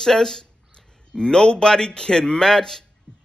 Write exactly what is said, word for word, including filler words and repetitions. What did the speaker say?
Says nobody can match.